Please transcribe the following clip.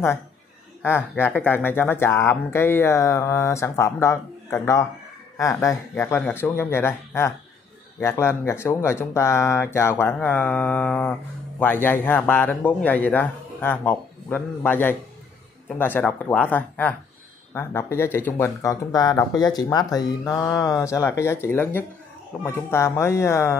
Thôi ha, gạt cái cần này cho nó chạm cái sản phẩm đó cần đo ha. Đây, gạt lên gạt xuống giống vậy đây ha, gạt lên gạt xuống rồi chúng ta chờ khoảng vài giây ha, 3 đến 4 giây gì đó ha, 1 đến 3 giây chúng ta sẽ đọc kết quả thôi ha. Đó, đọc cái giá trị trung bình. Còn chúng ta đọc cái giá trị max thì nó sẽ là cái giá trị lớn nhất lúc mà chúng ta mới.